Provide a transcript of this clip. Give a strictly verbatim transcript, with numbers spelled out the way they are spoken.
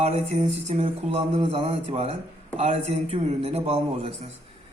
A R T'nin sistemini kullandığınız andan itibaren A R T'nin tüm ürünlerine bağımlı olacaksınız.